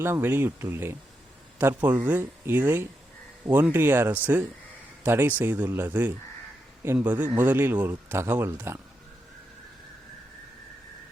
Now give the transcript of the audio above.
வெளியிட்டுள்ளேன். தற்பொழுது இதை ஒன்றிய அரசு தடை செய்துள்ளது என்பது முதலில் ஒரு தகவல்தான்.